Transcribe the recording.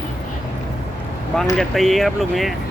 บังจะตีครับลูกนี้